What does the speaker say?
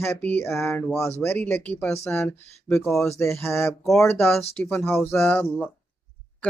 Happy and was very lucky person because they have got the Stjepan Hauser.